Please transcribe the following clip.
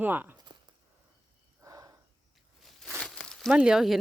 หัว มันเหลียวเห็น